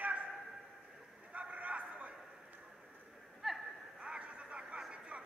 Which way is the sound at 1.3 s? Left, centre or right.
Right.